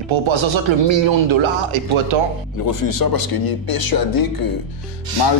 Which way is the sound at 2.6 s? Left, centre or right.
Left.